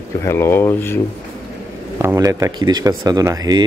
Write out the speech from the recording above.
Aqui o relógio. A mulher tá aqui descansando na rede.